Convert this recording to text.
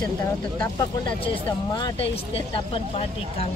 తర్వాత తప్పకుండా చేస్తాం. మాట ఇస్తే తప్పని పార్టీ కాంగ్రెస్.